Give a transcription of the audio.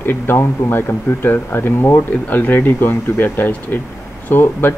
it down to my computer, a remote is already going to be attached it. So but